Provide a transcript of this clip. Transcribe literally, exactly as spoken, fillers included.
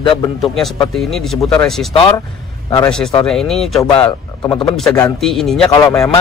Ada bentuknya seperti ini, disebutnya resistor. Nah, resistornya ini coba teman-teman bisa ganti ininya kalau memang.